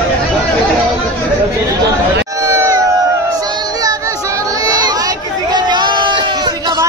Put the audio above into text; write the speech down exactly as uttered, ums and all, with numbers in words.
शेरनी आ गई, शेरनी। किसी का।